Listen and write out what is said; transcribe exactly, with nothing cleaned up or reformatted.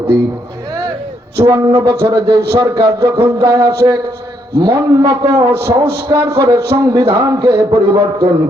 চুয়ান্ন বছরে যে সরকার যখন যায় আসে, মন মতো সংস্কার করে সংবিধানকে পরিবর্তন।